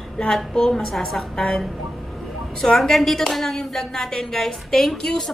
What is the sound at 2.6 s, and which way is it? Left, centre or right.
A woman's voice, centre.